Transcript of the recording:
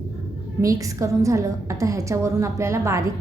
Mix करून झालं. आता ह्याच्यावरून आपल्याला बारीक.